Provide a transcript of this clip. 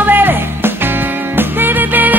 Baby, baby, baby.